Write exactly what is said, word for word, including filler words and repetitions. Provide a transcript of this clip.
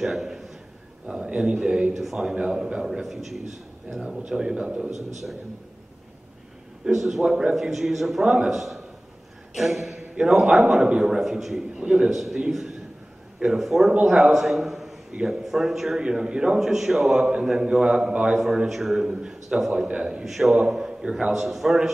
Check uh, any day to find out about refugees, and I will tell you about those in a second. This is what refugees are promised. And, you know, I want to be a refugee. Look at this. You get affordable housing, you get furniture, you know, you don't just show up and then go out and buy furniture and stuff like that. You show up, your house is furnished.